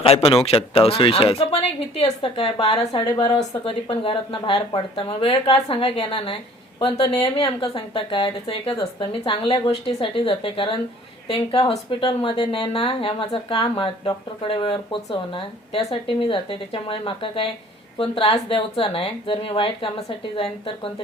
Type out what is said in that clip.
काय पण होऊ शकता असो विषय. आमका पण एक भीती असतं काय, 12-12:30 वाजता कधी पण घरातनं बाहेर पडता, मग वेळ का सांगा घेणार नाही. पण तो नेहमी आमका सांगता काय, त्याचं एकच असतं, मी चांगल्या गोष्टीसाठी जाते, कारण त्यांका हॉस्पिटलमध्ये नेणं ह्या माझं काम आहे, डॉक्टरकडे वेळेवर पोचवणं, त्यासाठी मी जाते. त्याच्यामुळे माका काय कोण त्रास द्यायचा नाही. जर मी वाईट कामासाठी जाईन तर कोणतरी.